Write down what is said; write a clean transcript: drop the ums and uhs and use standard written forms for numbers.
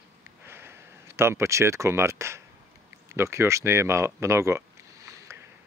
Tam početkom marta, dok još nema mnogo.